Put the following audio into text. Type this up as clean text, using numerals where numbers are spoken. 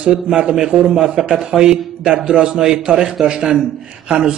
مردم غور موفقیت های در درازنای تاریخ داشتند. هنوز.